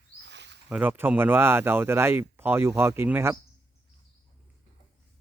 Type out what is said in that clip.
มารับชมกันว่าเราจะได้พออยู่พอกินไหมครับ